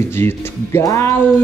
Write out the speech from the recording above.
Acredito. Galera!